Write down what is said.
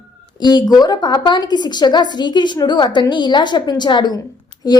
ఈ ఘోర పాపానికి శిక్షగా శ్రీకృష్ణుడు అతన్ని ఇలా శపించాడు.